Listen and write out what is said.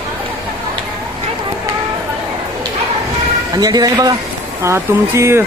आणि या ठिकाणी बघा, तुमची.